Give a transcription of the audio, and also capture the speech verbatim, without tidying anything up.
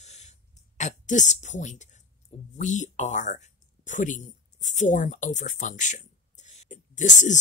At this point, we are putting form over function. This is